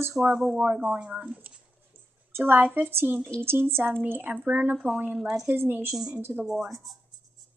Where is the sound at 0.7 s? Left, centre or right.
Right.